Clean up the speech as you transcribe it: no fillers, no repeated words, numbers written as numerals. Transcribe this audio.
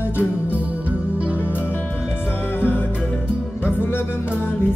Bafula be Mali.